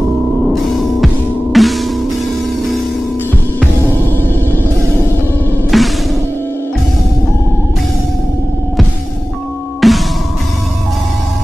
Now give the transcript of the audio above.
(no speech)